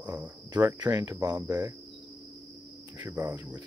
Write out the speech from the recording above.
Direct train to Bombay, if you bother with.